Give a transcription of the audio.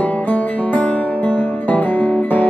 (no speech)